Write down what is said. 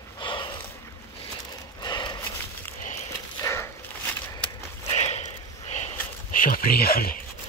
Все, приехали.